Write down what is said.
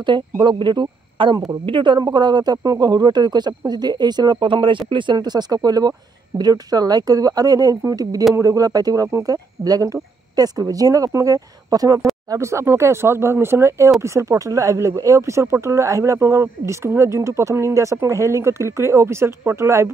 বলক ভিডিঅ'টো আৰম্ভ কৰোঁ। ভিডিঅ'টো আৰম্ভ কৰাৰ আগতে আপোনালোকৰ সৰু এটা ৰিকুৱেষ্ট, আপুনি যদি এই চেনেলত প্ৰথমবাৰ আহিছে, প্লিজ চেনেলটো ছাবস্ক্ৰাইব কৰি ল'ব, ভিডিঅ'টো এটা লাইক কৰি দিব আৰু এনে ইনফৰ্মেটিভ ভিডিঅ' মোৰ ৰেগুলাৰ পাই থাকিবলৈ আপোনালোকে বেল আইকনটো প্ৰেছ কৰিব। যি নহওক, আপোনালোকে প্ৰথমে তাৰপিছত আপোনালোকে স্বচ্ছ ভাৰত মিছনৰ এই অফিচিয়েল পৰ্টেললৈ আহিব লাগিব। এই অফিচিয়েল পৰ্টেললৈ আহিবলৈ আপোনালোকৰ ডিছক্ৰিপশ্যনত যোনটো প্ৰথম লিংক দিয়া আছে, আপোনালোকে সেই লিংকত ক্লিক কৰি এই অফিচিয়েল পৰ্টেললৈ আহিব।